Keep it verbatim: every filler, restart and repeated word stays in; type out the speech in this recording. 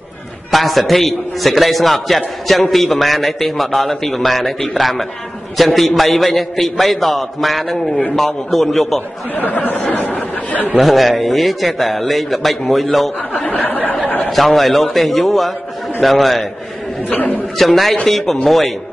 បស្សទ្ធិ សេចក្តីស្ងប់ចិត្ត។ ចឹងទីប្រមាណហើយ ទេសមកដល់នឹងទីប្រមាណហើយ ទីប្រាំ។ ចឹងទីបីវិញ ទីបីដល់អាត្មាហ្នឹងម៉ោងបួនយប់ហ្នឹងហើយ ចេះតែលេងល្បិចមួយលោក ចង់ឲ្យលោកទេសយូរហ្នឹងហើយ។ ចំណែកទីប្រាំមួយ។